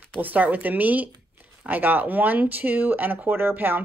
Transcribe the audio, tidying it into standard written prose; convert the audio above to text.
We'll start with the meat. I got 1 2¼ pound.